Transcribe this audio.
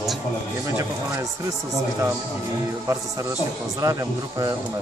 Niech będzie pochwalony Jezus Chrystus. Witam i bardzo serdecznie pozdrawiam grupę numer